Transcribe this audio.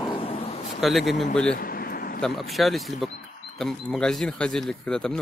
С коллегами были, там общались, либо там в магазин ходили, когда там, ну,